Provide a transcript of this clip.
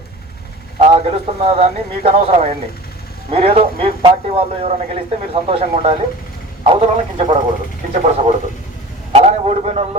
ఆ గెలుస్తున్న దాన్ని మీకు అనవసరం అవన్నీ. మీరేదో మీ పార్టీ వాళ్ళు ఎవరైనా గెలిస్తే మీరు సంతోషంగా ఉండాలి, అవతల వాళ్ళని కించపరచకూడదు. అలానే ఓడిపోయిన వాళ్ళు.